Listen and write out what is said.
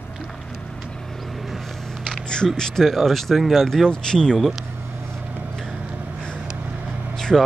Şu işte araçların geldiği yol Çin yolu. Şu